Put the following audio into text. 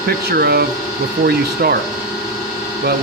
Picture of before you start. But